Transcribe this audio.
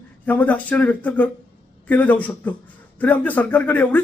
यामध्ये आश्चर्य व्यक्त केलं जाऊ शकतं. तरी आमच्या सरकारकडे एवढीच.